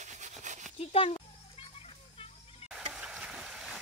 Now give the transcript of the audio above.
Chị Toàn.